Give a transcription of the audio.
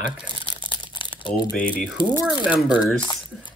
Oh baby, who remembers